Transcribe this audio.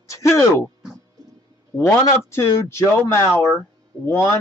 2. 1 of 2, Joe Mauer. 1